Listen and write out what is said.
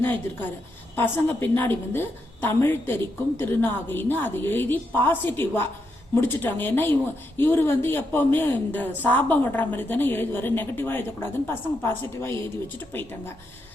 எழுதியிருக்காரு. பசங்க பின்னாடி வந்து தமிழ் தெரிக்கும் திருநாகைன்னு அதை எழுதி பாசிட்டிவா முடிச்சுட்டாங்க. ஏன்னா இவர் வந்து எப்பவுமே இந்த சாபம் விடுற மாதிரி தானே எழுதுவாரு, நெகட்டிவா எழுதக்கூடாதுன்னு பசங்க பாசிட்டிவா எழுதி வச்சுட்டு போயிட்டாங்க.